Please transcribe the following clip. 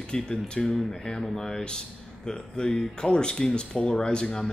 Keep in tune, they handle nice. The color scheme is polarizing on